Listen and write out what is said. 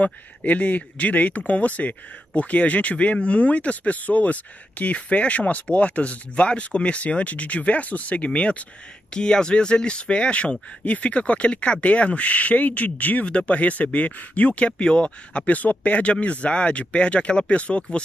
Ele direito com você, porque a gente vê muitas pessoas que fecham as portas, vários comerciantes de diversos segmentos, que às vezes eles fecham e fica com aquele caderno cheio de dívida para receber. E o que é pior, a pessoa perde a amizade, perde aquela pessoa que você